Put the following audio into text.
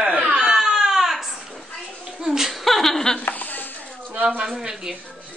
Max! No, mamy żegi.